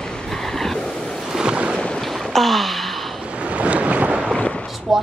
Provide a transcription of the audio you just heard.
Just watch.